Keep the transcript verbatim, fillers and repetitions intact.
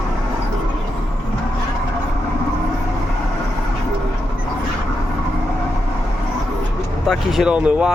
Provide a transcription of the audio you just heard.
Taki zielony ład.